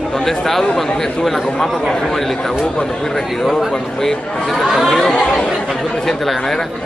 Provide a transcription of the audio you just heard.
Donde he estado, cuando estuve en la Comapa, cuando estuve en el Itabú, cuando fui regidor, cuando fui presidente del partido, cuando fui presidente de la ganadera.